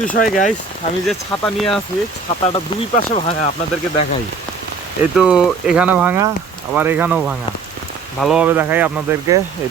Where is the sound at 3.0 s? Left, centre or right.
Left.